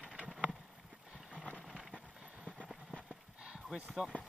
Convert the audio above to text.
Questo.